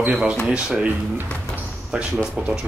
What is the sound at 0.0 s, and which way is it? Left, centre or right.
Speech, right.